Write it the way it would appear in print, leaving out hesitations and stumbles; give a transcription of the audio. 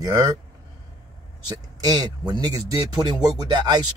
You heard? So, and when niggas did put in work with that ice